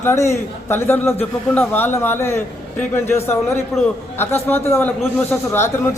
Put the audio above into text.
మాట్లాడి తల్లిదండ్రులకు చెప్పకుండా వాళ్ళే ట్రీట్మెంట్ చేస్తూ ఉన్నారు. ఇప్పుడు అకస్మాత్తుగా వాళ్ళకి లూజ్ మోషన్స్ రాత్రి నుంచి.